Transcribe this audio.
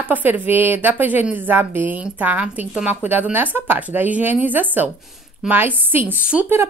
Dá pra ferver, dá pra higienizar bem, tá? Tem que tomar cuidado nessa parte da higienização. Mas sim, super.